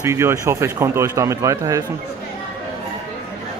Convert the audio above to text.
Video. Ich hoffe, ich konnte euch damit weiterhelfen.